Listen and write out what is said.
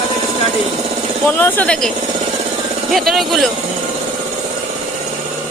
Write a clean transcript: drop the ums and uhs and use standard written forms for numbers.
1500 থেকে ভেতরেগুলো।